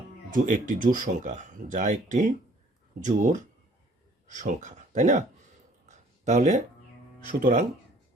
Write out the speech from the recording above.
একটি জোড় সংখ্যা, যা একটি জোড় সংখ্যা, তাই না? তাহলে সুতরাং।